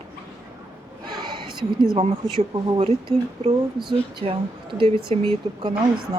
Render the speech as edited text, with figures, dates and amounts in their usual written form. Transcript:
Сьогодні з вами хочу поговорити про взуття. Хто дивиться мій YouTube канал, знає.